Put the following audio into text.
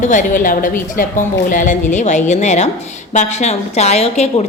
വരുമല്ലോ അവിടെ ബീച്ചിലെപ്പം പോകില്ല. വൈകുന്നേരം ഭക്ഷണം ചായയൊക്കെ.